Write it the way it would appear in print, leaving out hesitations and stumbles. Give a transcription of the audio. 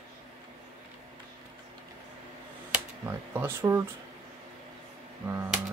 My password.